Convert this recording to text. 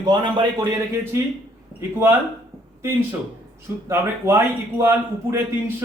গ নাম্বারে করিয়ে রেখেছি, ইকুয়াল 300। তারপরে ওয়াই ইকুয়াল উপরে 300।